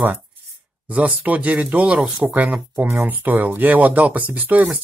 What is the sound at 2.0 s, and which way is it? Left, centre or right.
Speech, centre.